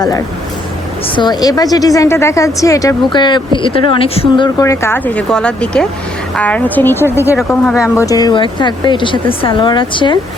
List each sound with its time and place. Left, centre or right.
1.1 s a woman's voice: centre
8.0 s a woman's voice: centre